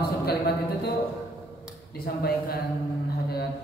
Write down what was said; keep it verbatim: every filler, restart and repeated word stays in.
Maksud kalimat itu tuh disampaikan Hadrat.